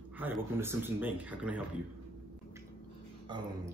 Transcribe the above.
Hi, welcome to Simpson Bank. How can I help you?